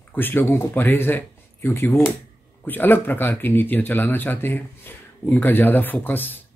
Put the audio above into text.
कुछ लोगों को परहेज है क्योंकि वो कुछ अलग प्रकार की नीतियां चलाना चाहते हैं। उनका ज़्यादा फोकस।